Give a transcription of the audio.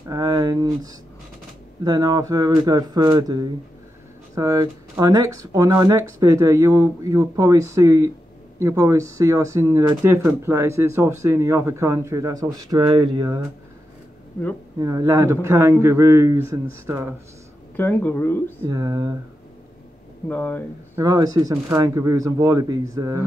And then after we go further. So on our next video, you'll probably see us in a different place. It's obviously in the other country. That's Australia. Yep. You know, land of kangaroos and stuff. Kangaroos? Yeah. Nice. You might see some kangaroos and wallabies there.